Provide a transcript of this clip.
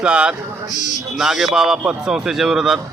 सात नागेबाबा पतसंस्थेच्या विरोधात.